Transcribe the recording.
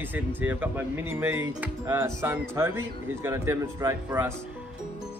Siddons here. I've got my mini-me son Toby. He's going to demonstrate for us.